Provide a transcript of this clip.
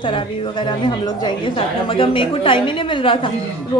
तरावी वगैरह में हम लोग जाएंगे साथ में, मगर मेरे को टाइम ही नहीं मिल रहा था।